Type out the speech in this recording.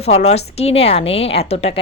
Followers কিনে আনে, এত টাকা।